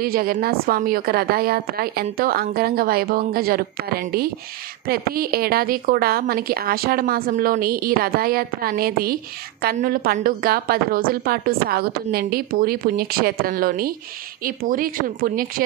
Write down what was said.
జగన్నాథ స్వామి యొక్క రథయాత్ర ఎంతో అంగరంగ వైభవంగా జరుపుతారండి. ప్రతి ఏడాది కూడా మనకి ఆషాఢ మాసంలోని ఈ రథయాత్ర అనేది కన్నుల పండుగగా 10 రోజుల పాటు సాగుతుందండి పూరి పుణ్యక్షేత్రంలోని. ఈ పూరి పుణ్యక్షేత్రం.